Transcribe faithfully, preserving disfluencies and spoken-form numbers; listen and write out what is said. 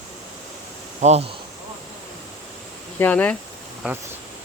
어, 희한해? 알았어.